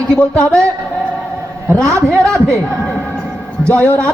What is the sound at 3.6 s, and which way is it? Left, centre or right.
Speech, right.